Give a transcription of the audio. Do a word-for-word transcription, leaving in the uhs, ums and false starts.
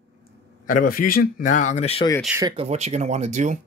Out of a fusion. Now I'm gonna show you a trick of what you're gonna wanna do.